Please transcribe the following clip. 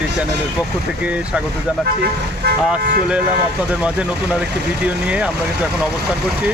চ্যানেলের পক্ষ থেকে স্বাগত জানাচ্ছি। আজ চলে এলাম আপনাদের মাঝে নতুন আরেকটি ভিডিও নিয়ে। আমরা কিন্তু এখন অবস্থান করছি।